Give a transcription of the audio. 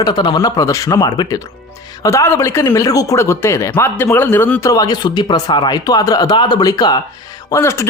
ಒರಟತನವನ್ನು ಪ್ರದರ್ಶನ ಮಾಡಿಬಿಟ್ಟಿದ್ರು. ಅದಾದ ಬಳಿಕ ನಿಮ್ಮೆಲ್ಲರಿಗೂ ಕೂಡ ಗೊತ್ತೇ ಇದೆ, ಮಾಧ್ಯಮಗಳಲ್ಲಿ ನಿರಂತರವಾಗಿ ಸುದ್ದಿ ಪ್ರಸಾರ ಆಯಿತು. ಆದರೆ ಅದಾದ ಬಳಿಕ ಒಂದಷ್ಟು.